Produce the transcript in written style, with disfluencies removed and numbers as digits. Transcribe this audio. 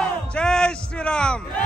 Jai Shri Ram.